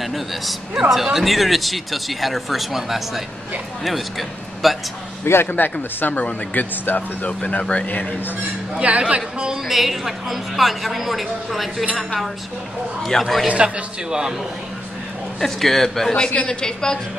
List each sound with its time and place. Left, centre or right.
0.0 s a man's voice: centre
5.2 s a man's voice: left
5.5 s speech: left
8.7 s speech: right
9.7 s speech: centre
13.5 s speech: right
15.4 s a man's voice: centre
16.1 s a woman's voice: left